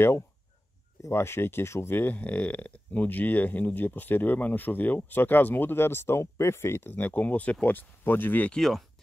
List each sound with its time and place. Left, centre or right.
1.0 s speech: left
8.5 s speech: centre